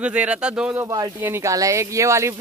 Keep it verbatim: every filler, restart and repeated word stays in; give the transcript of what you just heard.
दे रहा था, दो दो बाल्टियां निकाला है, एक ये वाली।